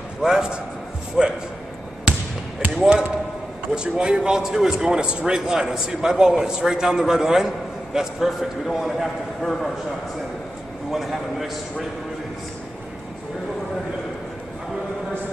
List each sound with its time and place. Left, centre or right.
0.2 s speech: centre
2.1 s basketball bounce: right
3.7 s speech: centre
10.9 s a man's voice: centre